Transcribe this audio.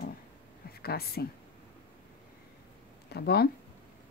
Ó, vai ficar assim. Tá bom?